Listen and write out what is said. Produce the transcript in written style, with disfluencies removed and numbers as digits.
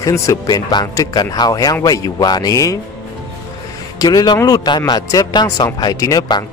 ၶိုၼ်းသိုပ်ႇပဵၼ်ပၢင်တိုၵ်းၵၼ်ႁၢဝ်ႈႁႅင်းဝႆႉယူႇဝႃႈၼႆ။ ၵဵဝ်ႇလူၺ်ႈလွင်ႈလူႉတၢႆမၢတ်ႇၸဵပ်းတင်းသွင်ၽၢႆႇ တီႈၼႂ်းပၢင်